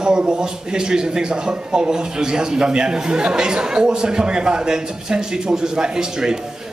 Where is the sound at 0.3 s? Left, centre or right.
Centre.